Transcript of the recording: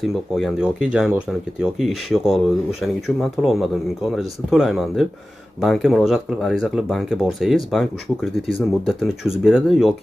Bo'lib qolgandi yoki jang boshlanib ketdi yoki ish yo'qoldi, o'shaning uchun man to'lolmadim, imkon darajasida to'layman deb bankka murojaat qilib, ariza qilib bankka borsangiz, bank ushbu kreditingizni muddatini cho'zib beradi yoki.